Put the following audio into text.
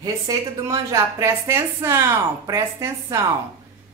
Receita do manjar, presta atenção, presta atenção.